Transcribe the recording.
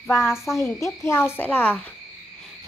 Và sang hình tiếp theo sẽ là.